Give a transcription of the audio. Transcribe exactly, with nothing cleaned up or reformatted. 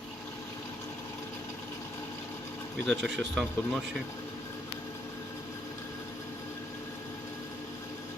Widać, jak się stan podnosi.